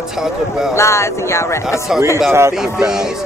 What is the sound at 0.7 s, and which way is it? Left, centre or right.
Speech, left.